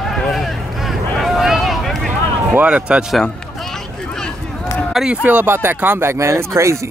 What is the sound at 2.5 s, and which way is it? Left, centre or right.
Speech, centre.